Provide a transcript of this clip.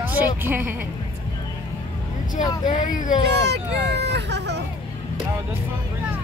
Chicken. You jump. There you go. Good girl. Now this one brings.